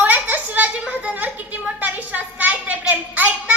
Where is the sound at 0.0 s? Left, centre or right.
Right.